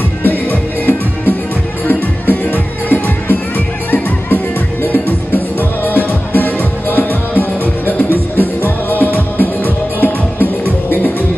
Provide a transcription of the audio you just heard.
(no speech)